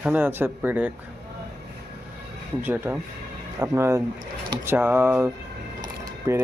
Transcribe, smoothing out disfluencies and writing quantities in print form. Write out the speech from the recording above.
এখানে আছে পেরেক, যেটা আপনারা যা পেরেক।